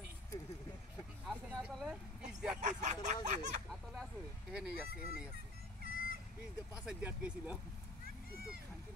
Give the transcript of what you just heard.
আছে না তাহলে? পিস দিয়ে আটকেছিলাম। আতলে আছে? এখানেই আছে, এখানেই আছে। পিস দিয়ে পাশে দিয়ে আটকেছিলাম। কিন্তু।